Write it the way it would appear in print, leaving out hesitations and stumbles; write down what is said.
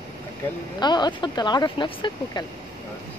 اتكلم؟ آه اتفضل، عرف نفسك وكلم.